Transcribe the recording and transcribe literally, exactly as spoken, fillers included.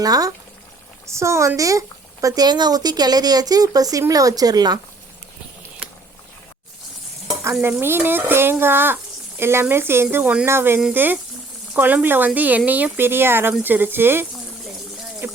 So வந்து இப்போ தேங்காய் ஊற்றி கிளறியாச்சு. இப்போ சிம்மில் வச்சிடலாம். அந்த மீன் தேங்காய் எல்லாமே சேர்ந்து ஒன்றா வெந்து குழம்புல வந்து எண்ணெயும் பிரிய ஆரம்பிச்சிருச்சு.